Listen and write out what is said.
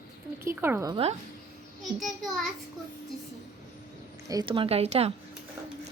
তুমি কি করো বাবা? এটাকে ওয়াশ করতেছি। এই তোমার গাড়িটা?